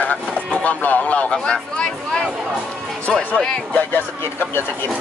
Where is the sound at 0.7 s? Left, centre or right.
Left.